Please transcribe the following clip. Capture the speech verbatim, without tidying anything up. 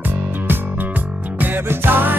Every time.